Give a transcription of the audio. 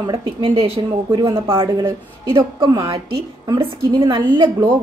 നമ്മുടെ പിഗ്മെന്റേഷൻ, മുഖക്കുരു വന്ന പാടുകൾ ഇതൊക്കെ മാറ്റി നമ്മുടെ സ്കിന്നിന് നല്ല ഗ്ലോ.